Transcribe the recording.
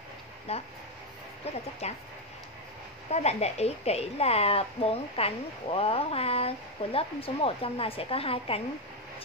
Đó, rất là chắc chắn. Các bạn để ý kỹ là bốn cánh của hoa của lớp số 1 trong này sẽ có hai cánh.